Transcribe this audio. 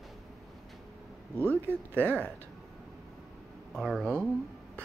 Look at that. Our own